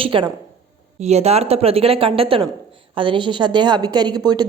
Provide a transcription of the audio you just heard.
അന്വേഷിക്കണം, യഥാർത്ഥ പ്രതികളെ കണ്ടെത്തണം. അതിനുശേഷം അദ്ദേഹം അബിക്കരിക്ക് പോയിട്ട്.